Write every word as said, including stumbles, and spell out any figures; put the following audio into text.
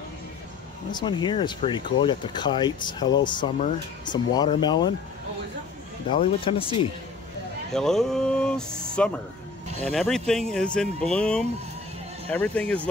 This one here is pretty cool. You got the kites, Hello Summer, some watermelon. Dollywood, Tennessee. Hello Summer. And everything is in bloom. Everything is